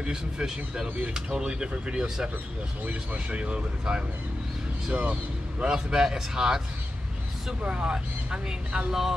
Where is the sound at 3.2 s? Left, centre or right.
Right.